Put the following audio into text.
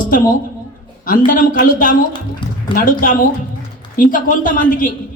వస్తాము, అందరం కలుద్దాము, నడుద్దాము. ఇంకా కొంతమందికి.